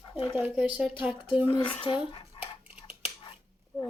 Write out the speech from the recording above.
Evet arkadaşlar, taktığımızda.